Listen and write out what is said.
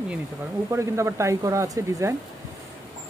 নিয়ে নিতে পারেন। উপরে কিন্তু আবার টাই করা আছে ডিজাইন।